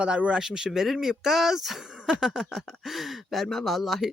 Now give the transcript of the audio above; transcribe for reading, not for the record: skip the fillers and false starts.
Kadar uğraşmışım, verir miyim kız? Vermem vallahi.